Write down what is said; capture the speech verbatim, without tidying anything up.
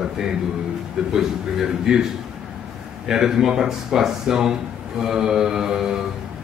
Tendo depois do primeiro disco era de uma participação uh,